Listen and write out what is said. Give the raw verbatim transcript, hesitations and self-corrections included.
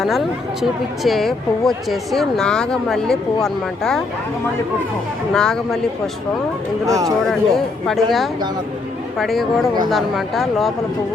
Channel చూపించే పువ్వు వచ్చేసి నాగమల్లి పువ్వు అన్నమాట. నాగమల్లి పుష్పం. ఇందులో చూడండి, పడిగ పడిగ కూడా ఉందన్నమాట. లోపల పువ్వు.